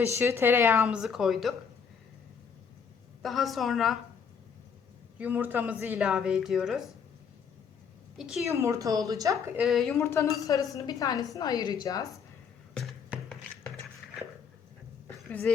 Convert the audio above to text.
Kaşığı tereyağımızı koyduk. Daha sonra yumurtamızı ilave ediyoruz. 2 yumurta olacak. Yumurtanın sarısını bir tanesini ayıracağız.